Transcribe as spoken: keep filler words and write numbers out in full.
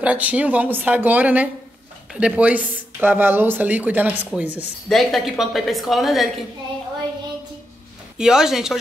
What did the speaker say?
Pratinho, vamos almoçar agora, né? Pra depois lavar a louça ali e cuidar das coisas. Derek tá aqui pronto pra ir pra escola, né, Derek? É, oi, gente. E ó, gente, hoje